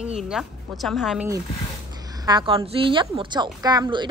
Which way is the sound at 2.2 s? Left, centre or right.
Centre.